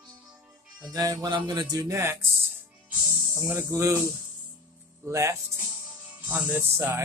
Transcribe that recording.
And then what I'm going to do next, I'm going to glue left on this side.